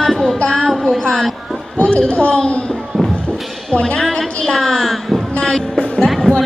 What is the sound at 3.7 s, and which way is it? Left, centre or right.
Speech, left.